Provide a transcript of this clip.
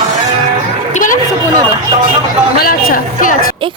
কি বলে 115। বলে আচ্ছা ঠিক আছে।